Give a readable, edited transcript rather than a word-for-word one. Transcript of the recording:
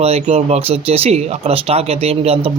15 కిలోల బాక్స్ వచ్చేసి అక్కడ స్టాక్ అయితే ఏమి అంత.